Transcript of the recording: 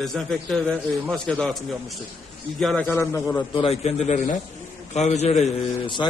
Dezenfekte ve maske dağıtımı yapmıştık. İlgi alakalarından dolayı kendilerine kahvecilere.